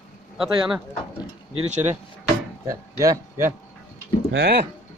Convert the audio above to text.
At ayağını. Gir içeri. Gel gel gel. He.